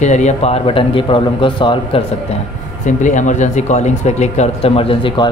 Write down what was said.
के जरिए power button की प्रॉब्लम को सॉल्व कर सकते हैं। Simply emergency callings पे क्लिक करते तो इमरजेंसी कॉल।